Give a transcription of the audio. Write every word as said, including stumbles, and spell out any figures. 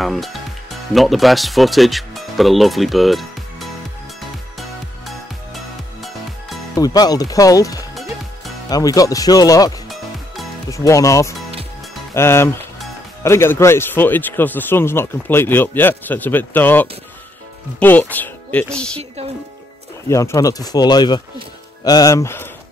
Not the best footage, but a lovely bird. We battled the cold and we got the shorelark, just one off. Um, I didn't get the greatest footage because the sun's not completely up yet, so it's a bit dark, but it's, yeah, I'm trying not to fall over. Um,